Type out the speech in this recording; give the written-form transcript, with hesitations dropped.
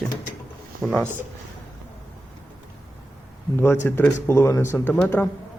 У нас 23,5 см.